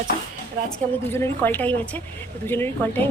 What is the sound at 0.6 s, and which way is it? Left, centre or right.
Speech, right.